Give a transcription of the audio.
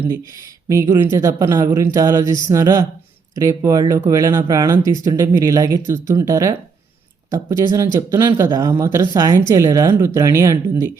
మీ గురించే తప్ప నా గురించి ఆలోచిస్తున్నారా? రేపు వాళ్ళు ఒకవేళ నా ప్రాణం తీస్తుంటే మీరు ఇలాగే చూస్తుంటారా? తప్పు చేశానని చెప్తున్నాను కదా, ఆ మాత్రం సాయం చేయలేరా అని రుద్రాణి అంటుంది.